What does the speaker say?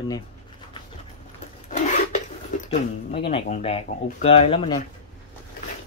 Anh em. Chung mấy cái này còn đẹp, còn ok lắm anh em.